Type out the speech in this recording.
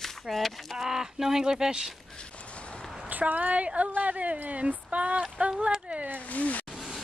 Red. Ah, no anglerfish. Try 11, spot 11.